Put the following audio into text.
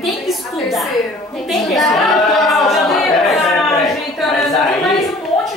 Tem que estudar. Terceiro. Não tem terceiro. Não, peraí. Mas aí mais um monte.